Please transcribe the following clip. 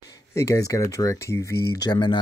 Hey guys, got a DirecTV Gemini.